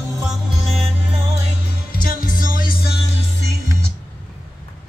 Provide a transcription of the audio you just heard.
Vắng lẻ loi trăm dối gian xin.